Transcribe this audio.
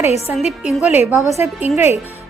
Sandeep Ingole, Babasaheb Ingale.